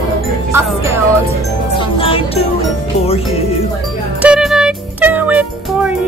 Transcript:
Upscaled. I do it for you. Didn't I do it for you?